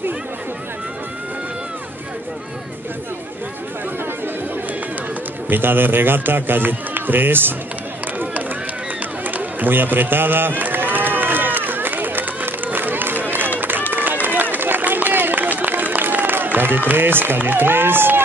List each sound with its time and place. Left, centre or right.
5.5 s a man's voice: right
9.2 s a sound: right
13.6 s run: right
15.6 s applause: right